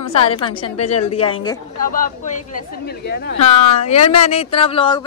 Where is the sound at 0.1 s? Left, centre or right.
Centre.